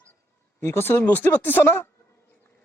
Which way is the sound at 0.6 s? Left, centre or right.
Left.